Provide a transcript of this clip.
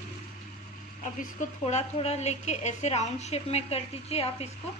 अब इसको थोड़ा थोड़ा लेके ऐसे राउंड शेप में कर दीजिए आप इसको।